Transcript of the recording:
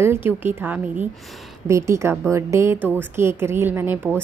क्योंकि था मेरी बेटी का बर्थडे, तो उसकी एक रील मैंने पोस्ट।